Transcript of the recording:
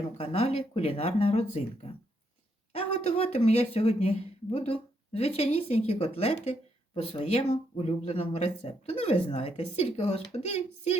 Каналі Кулінарна Родзинка. А готуватиму я сьогодні буду звичайнісінькі котлети по своєму улюбленому рецепту. Ну, ви знаєте, стільки господинь, стільки.